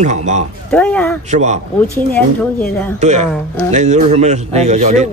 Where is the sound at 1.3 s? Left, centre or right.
Right.